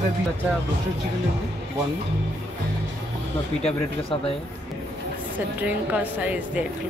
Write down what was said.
अच्छा roasted chicken लेंगे बन में पीटा ब्रेड के साथ आएगा। ड्रिंक का साइज देख लो।